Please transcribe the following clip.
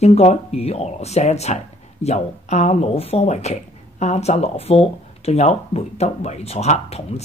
應該與俄羅斯一齊，由亞努科維奇、阿扎羅夫，仲有梅德韋楚克統。